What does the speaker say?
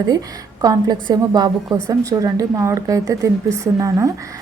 అది కార్న్ఫ్లెక్స్ ఏమో బాబు కోసం. చూడండి మామిడికాయ అయితే తినిపిస్తున్నాను.